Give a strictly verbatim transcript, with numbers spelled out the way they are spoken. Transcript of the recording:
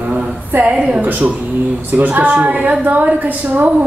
Sério? Um cachorrinho. Você gosta de cachorro? Ai, eu adoro cachorro.